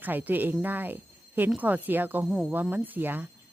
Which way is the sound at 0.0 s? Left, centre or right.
Right.